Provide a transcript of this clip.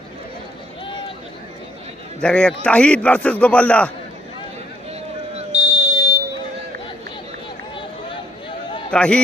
দেখা যাক তাহিদ ভার্সেস গোপালদা। তাহিদ।